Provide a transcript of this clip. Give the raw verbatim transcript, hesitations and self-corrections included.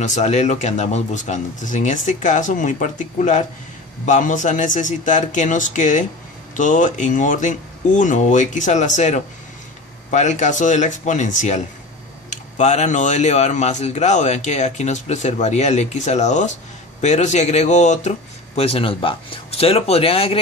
Nos sale lo que andamos buscando. Entonces, en este caso muy particular, vamos a necesitar que nos quede todo en orden uno o x a la cero para el caso de la exponencial, para no elevar más el grado. Vean que aquí nos preservaría el x a la dos, pero si agrego otro, pues se nos va. Ustedes lo podrían agregar.